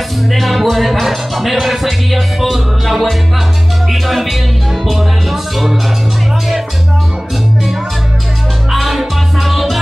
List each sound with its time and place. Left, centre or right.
0.3 s music: centre
3.9 s speech: centre
4.8 s music: centre
8.7 s music: centre